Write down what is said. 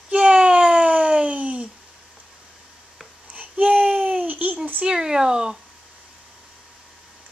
Yay! Yay! Eating cereal!